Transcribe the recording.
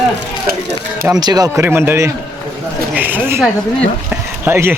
हे आमचे गावकरी मंडळी आहे की.